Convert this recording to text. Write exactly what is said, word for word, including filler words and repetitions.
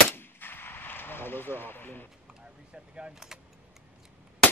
All those are off limits. All right, reset the gun.